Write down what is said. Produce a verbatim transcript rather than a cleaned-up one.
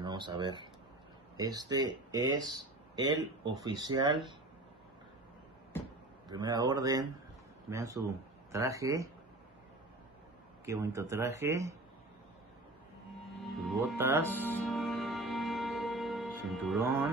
Vamos a ver. Este es el oficial Primera Orden. Vean su traje. Qué bonito traje. Sus botas. Cinturón.